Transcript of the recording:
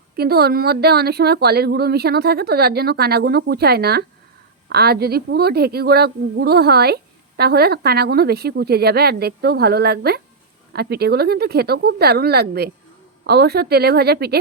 কিন্তু ওর মধ্যে অনেক সময় কলের গুঁড়ো মিশানো থাকে তো, যার জন্য কানাগুলো কুচায় না। আর যদি পুরো ঢেকি গুঁড়ো হয় তাহলে কানাগুলো বেশি কুচে যাবে আর দেখতেও ভালো লাগবে। আর পিঠেগুলো কিন্তু খেতেও খুব দারুণ লাগবে। অবশ্য তেলে ভাজা পিঠে।